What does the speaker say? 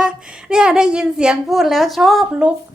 เนี่ยได้ยินเสียงพูดแล้วชอบลุก